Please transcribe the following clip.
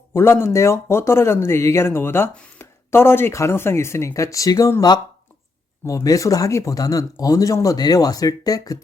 올랐는데요? 떨어졌는데 얘기하는 것보다 떨어질 가능성이 있으니까 지금 막 뭐 매수를 하기보다는 어느 정도 내려왔을 때.